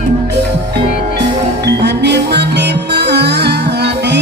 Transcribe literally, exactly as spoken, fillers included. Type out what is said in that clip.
Mane mane mane.